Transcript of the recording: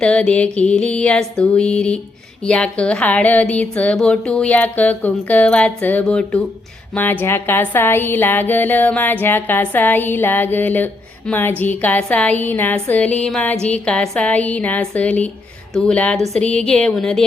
देखिली असतुईरी. याक हळदीचं बोटू, याक कुंकवाचं बोटू, माझ्या कासाई लागल, माझ्या कासाई लागल, माझी कासाई नासली, माझी कासाई नासली, तुला दुसरी घेऊन.